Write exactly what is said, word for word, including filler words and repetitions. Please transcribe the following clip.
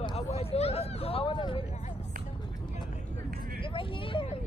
I wanna do it. I wanna. Get right here.